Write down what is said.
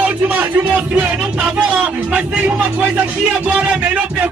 De Mar de Monstro eu não tava lá, mas tem uma coisa que agora é melhor.